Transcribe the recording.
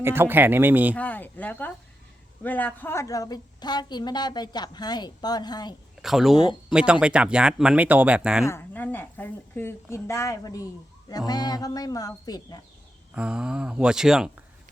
ไอ้เท่าแขนนี่ไม่มี ใช่ แล้วก็เวลาคลอดเราไปถ้ากินไม่ได้ไปจับให้ป้อนให้ เขารู้ไม่ต้องไปจับยัดมันไม่โตแบบนั้น ค่ะนั่นแหละคือกินได้พอดี แล้วแม่ก็ไม่มาฟิตน่ะ อ๋อหัวเชื่อง